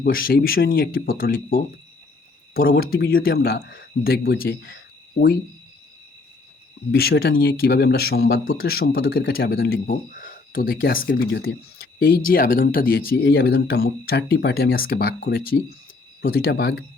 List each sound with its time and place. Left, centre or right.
0.0 s speech: left
6.9 s speech: left